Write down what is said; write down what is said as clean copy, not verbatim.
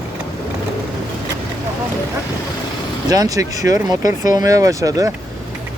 Can çekişiyor. Motor soğumaya başladı.